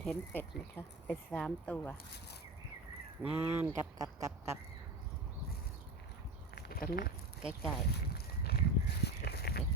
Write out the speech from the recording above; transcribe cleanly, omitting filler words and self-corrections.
เห็นเป็ดไหมคะ เป็ดสามตัว นานกับ ตรงนี้ใกล้ๆ